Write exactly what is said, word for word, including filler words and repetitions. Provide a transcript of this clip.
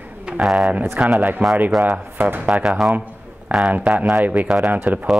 Um, it's kind of like Mardi Gras for back at home, and that night we go down to the pub.